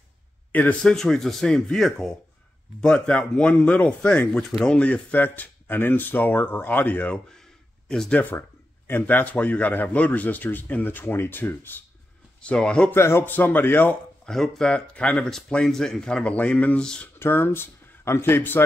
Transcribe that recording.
It essentially is the same vehicle, but that one little thing, which would only affect an installer or audio, is different. And that's why you got to have load resistors in the 22s. So I hope that helps somebody out. I hope that kind of explains it in kind of a layman's terms. I'm Cabe.